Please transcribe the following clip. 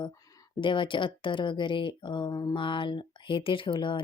देवाचे अत्तर वगैरे, माल हे ते ठेवलं.